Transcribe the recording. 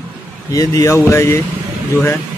ये दिया हुआ है, ये जो है।